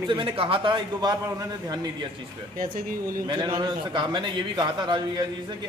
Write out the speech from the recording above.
उनसे मैंने कहा था एक दो बार, पर उन्होंने ध्यान नहीं दिया इस चीज़ पे। पैसे की बोली? मैंने उनसे कहा, मैंने ये भी कहा था राजू भैया जी से कि।